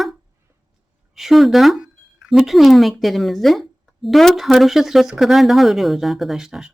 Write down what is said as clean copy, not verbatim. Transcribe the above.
Şurada bütün ilmeklerimizi 4 haroşa sırası kadar daha örüyoruz arkadaşlar.